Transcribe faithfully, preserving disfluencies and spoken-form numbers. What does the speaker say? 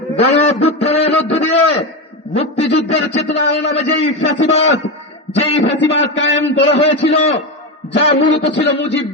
গণ অভ্যুত্থানের মধ্য দিয়ে মুক্তিযুদ্ধের চেতনার নামে যেই ফ্যাসিবাদ যেই ফ্যাসিবাদ কায়েম করা হয়েছিল, যা মূলত ছিল মুজিব।